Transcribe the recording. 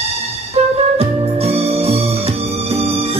(no speech)